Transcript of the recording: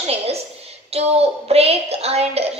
Is to break and